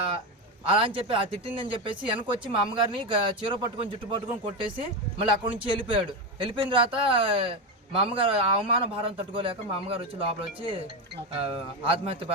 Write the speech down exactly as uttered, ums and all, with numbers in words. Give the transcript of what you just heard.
అలా అని చెప్పి ఆ తిట్టిందని చెప్పేసి వెనకొచ్చి మా అమ్మగారిని గ- చీర పట్టుకొని జుట్టు పట్టుకొని కొట్టేసి మళ్ళీ అక్కడి నుంచి వెళ్ళిపోయాడు. వెళ్ళిపోయిన తర్వాత మా అమ్మగారు ఆ అవమాన భారం తట్టుకోలేక మా అమ్మగారు వచ్చి లోపల వచ్చి ఆ, ఆత్మహత్య.